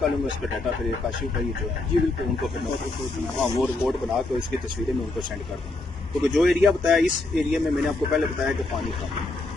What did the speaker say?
कर लूँगा इसका डाटा, फिर काशिफ भाई जो है जी बिल्कुल उनको फिर मैं हाँ वो रिपोर्ट बना के इसकी तस्वीरें मैं उनको सेंड कर दूँगा, क्योंकि जो एरिया बताया इस एरिया में मैंने आपको पहले बताया कि पानी कम है।